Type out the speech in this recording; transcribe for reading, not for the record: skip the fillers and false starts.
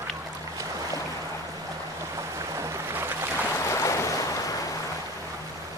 (no speech)